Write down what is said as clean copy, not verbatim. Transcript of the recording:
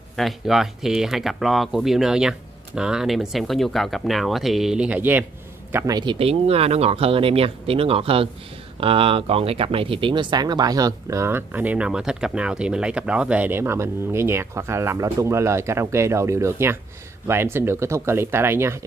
Đây rồi thì hai cặp loa của Pioneer nha. Đó, anh em mình xem có nhu cầu cặp nào thì liên hệ với em. Cặp này thì tiếng nó ngọt hơn anh em nha, tiếng nó ngọt hơn. Còn cái cặp này thì tiếng nó sáng nó bay hơn. Đó, anh em nào mà thích cặp nào thì mình lấy cặp đó về để mà mình nghe nhạc hoặc là làm loa trung loa lời karaoke đồ đều được nha. Và em xin được kết thúc clip tại đây nha.